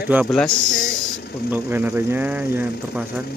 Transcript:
12 untuk linernya yang terpasang.